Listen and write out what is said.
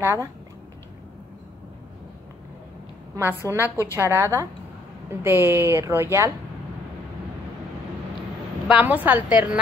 Más una cucharada de Royal. Vamos a alternar.